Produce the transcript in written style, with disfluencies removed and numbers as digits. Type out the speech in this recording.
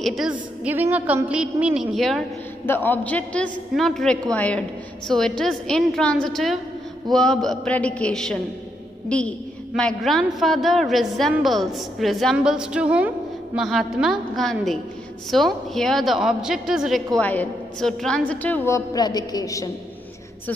It is giving a complete meaning here. The object is not required. So it is intransitive verb predication. D. My grandfather resembles. Resembles to whom? Mahatma Gandhi. So here the object is required. So transitive verb predication. So